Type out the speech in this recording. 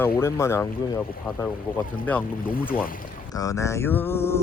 오랜만에 앙금이하고 바다에 온 것 같은데 앙금이 너무 좋아합니다. 떠나요.